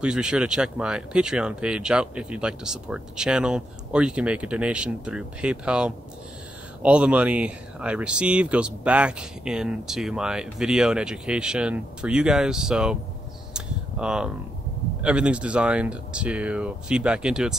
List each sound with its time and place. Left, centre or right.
0.0 s speech: centre
13.5 s camera: centre
15.0 s speech: centre